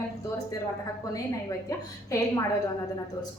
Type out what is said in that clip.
ತೋರಿಸ್ತಿರುವಂತಹ ಕೊನೆ ನೈವೇದ್ಯ ಹೇಗೆ ಮಾಡೋದು ಅನ್ನೋದನ್ನು.